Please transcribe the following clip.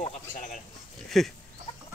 Talaga.